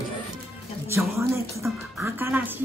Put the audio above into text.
情熱の赤らし。